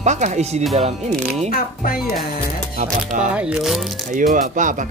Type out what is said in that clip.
Apakah isi di dalam ini? Apa ya? Apakah? Ayo. Ayo, apa?